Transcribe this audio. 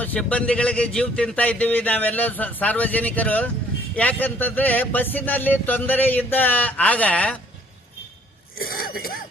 ಸಿಬ್ಬಂದಿಗಳಿಗೆ ಜೀವ ತಿಂತಾ ಇದ್ದೀವಿ ನಾವೆಲ್ಲ ಸಾರ್ವಜನಿಕರು. ಯಾಕಂತಂದ್ರೆ ಬಸ್ಸಿನಲ್ಲಿ ತೊಂದರೆ ಇದ್ದ ಆಗ.